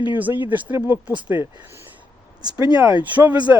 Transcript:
Заїдеш, три блокпости. Спиняють, що везеш?